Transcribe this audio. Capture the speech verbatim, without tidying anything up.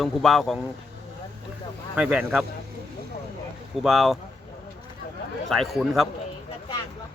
งผู้บ่าวของ ห้อยแบนครับ ผู้บ่าว สายขุนครับ